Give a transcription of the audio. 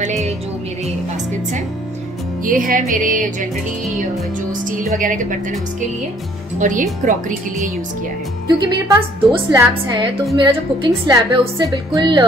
वाले जो मेरे बास्केट्स हैं, ये है मेरे जनरली जो स्टील वगैरह के बर्तन है उसके लिए, और ये क्रॉकरी के लिए यूज़ किया है। क्योंकि मेरे पास दो स्लैब्स हैं तो मेरा जो कुकिंग स्लैब है उससे बिल्कुल